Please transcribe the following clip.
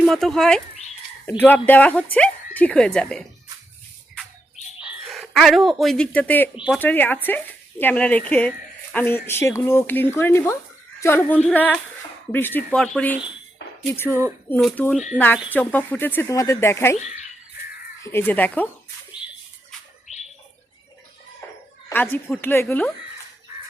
মতো হয়, ড্রপ দেওয়া হচ্ছে, ঠিক হয়ে যাবে। আরও ওই দিকটাতে পটারি আছে, ক্যামেরা রেখে আমি সেগুলোও ক্লিন করে নিব। চলো বন্ধুরা, বৃষ্টির পরপরই কিছু নতুন নাক চম্পা ফুটেছে, তোমাদের দেখাই। এই যে দেখো, আজই ফুটলো এগুলো।